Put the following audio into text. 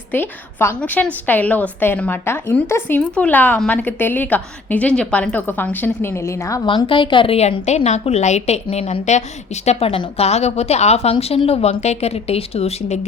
Function స్టైల్లో వస్తాయన్నమాట. ఇంత సింపులా మనకు తెలియక. నిజం చెప్పాలంటే ఒక ఫంక్షన్కి నేను వెళ్ళిన వంకాయ కర్రీ అంటే నాకు లైటే, నేనంటే ఇష్టపడను. కాకపోతే ఆ ఫంక్షన్లో వంకాయ కర్రీ టేస్ట్ చూసిన దగ్గర.